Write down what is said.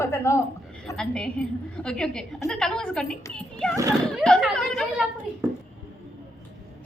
అంటే okay okay, అందరు కళ్ళు మూసుకోండి.